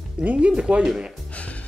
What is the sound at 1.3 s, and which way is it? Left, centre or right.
Music, left.